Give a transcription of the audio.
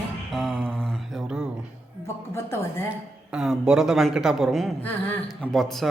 ఎవరు? బొత్తవదా? బురద వెంకటాపురం, బొత్స.